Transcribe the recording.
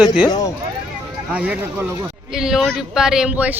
ಐತಿ. ಇಲ್ಲಿ ನೋಡ್ರಿಪ್ಪ, ರೇನ್ಬೋ.